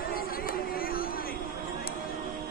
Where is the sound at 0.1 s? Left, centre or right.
Left.